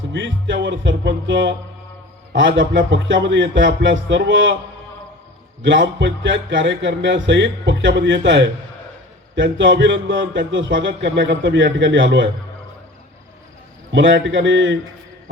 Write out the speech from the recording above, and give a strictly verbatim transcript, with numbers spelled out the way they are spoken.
वीसच्या वर सरपंच आज आपल्या पक्षामध्ये येत आहे, आपल्या सर्व ग्रामपंचायत कार्यकर्त्यासहित पक्षामध्ये येत आहे. त्यांचं अभिनंदन, त्यांचं स्वागत करण्याकरता मी या ठिकाणी आलो आहे. मला या ठिकाणी.